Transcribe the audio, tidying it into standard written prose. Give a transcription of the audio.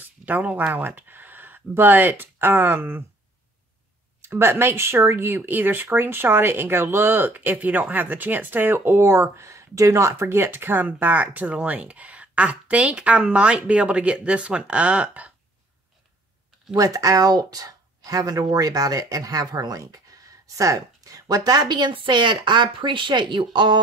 Don't allow it. But make sure you either screenshot it and go look if you don't have the chance to, or do not forget to come back to the link. I think I might be able to get this one up without having to worry about it and have her link. So, with that being said, I appreciate you all.